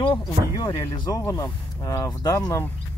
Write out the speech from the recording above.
У нее реализовано в данном